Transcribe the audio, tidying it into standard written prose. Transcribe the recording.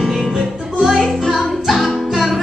With the boy from Takara.